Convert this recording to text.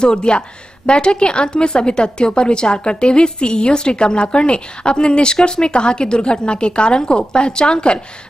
जोर दिया। बैठक के अंत में सभी तथ्यों पर विचार करते हुए सीईओ श्री कमलाकर ने अपने निष्कर्ष में कहा कि दुर्घटना के कारण को पहचान कर।